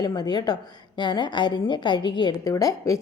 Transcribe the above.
മതി കേട്ടോ. ഞാൻ അരിഞ്ഞ് കഴുകിയെടുത്ത് ഇവിടെ.